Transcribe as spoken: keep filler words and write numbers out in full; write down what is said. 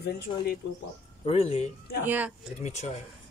Eventually it will pop. Really? Yeah. Yeah. Let me try.